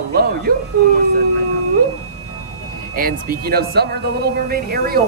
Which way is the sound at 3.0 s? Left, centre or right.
Right.